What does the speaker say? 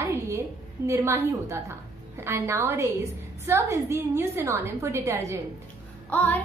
लिए निरमा ही होता था। And nowadays Surf is the new synonym for detergent. और।